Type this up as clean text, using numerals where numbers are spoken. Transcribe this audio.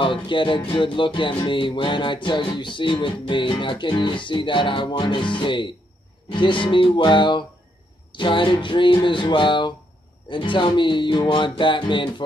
Get a good look at me when I tell you see with me. Now can you see that I wanna see? Kiss me well, try to dream as well, and tell me you want Batman.